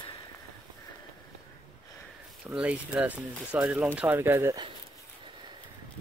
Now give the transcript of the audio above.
Some lazy person has decided a long time ago that